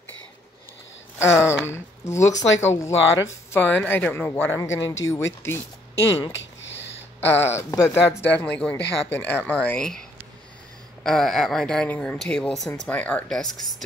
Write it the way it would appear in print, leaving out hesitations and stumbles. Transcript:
Looks like a lot of fun. I don't know what I'm going to do with the ink, but that's definitely going to happen at my dining room table since my art desk